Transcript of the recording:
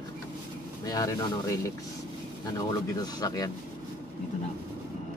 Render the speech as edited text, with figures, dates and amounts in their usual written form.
May-ari na ng Relix na nahulog dito sa sasakyan. Dito na.